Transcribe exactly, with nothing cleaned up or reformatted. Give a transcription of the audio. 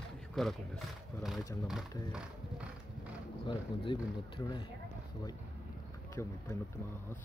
福原くんです。福原舞ちゃん頑張って。福原くんずいぶん乗ってるね。すごい。今日もいっぱい乗ってます。